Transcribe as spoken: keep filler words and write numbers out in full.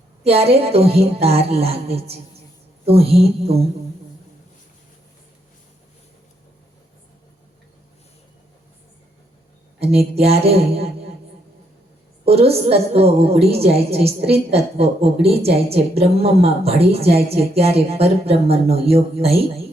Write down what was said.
ત્યારે તુહી તાર લાગે છે, તુહી તું. અને ત્યારે પુરુષ તત્વ ઓગળી જાય છે, સ્ત્રી તત્વ ઓગળી જાય છે, બ્રહ્મમાં ભળી જાય છે, ત્યારે પરબ્રહ્મનો યોગ થઈ.